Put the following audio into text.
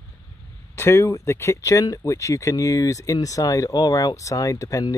Two, the kitchen, which you can use inside or outside depending